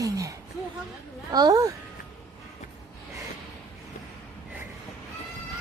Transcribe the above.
เออ